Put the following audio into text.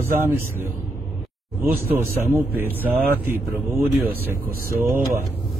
Zamislio. Ustao sam u 5 sati, probudio se ko sova.